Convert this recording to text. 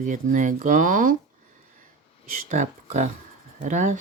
Jednego i sztabka. Raz.